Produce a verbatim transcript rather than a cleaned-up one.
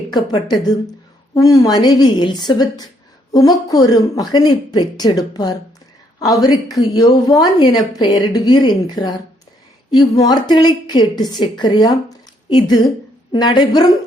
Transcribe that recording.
கேட்கப்பட்டது. உம் மனைவி எலிசபெத் உமக்கு ஒரு மகனை பெற்றெடுப்பார், அவருக்கு யோவான் என பெயரிடுவீர் என்கிறார். இவ்வார்த்தைகளை கேட்டு செக்கரியா, இது நடைபெறும்.